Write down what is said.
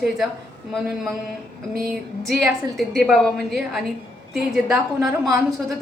म्हणून मग मी जे असेल ते दे बाबा म्हणजे. आणि ते जे दाखवणारं माणूस होतं.